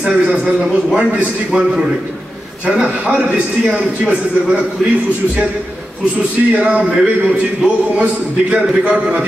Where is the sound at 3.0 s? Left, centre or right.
Right.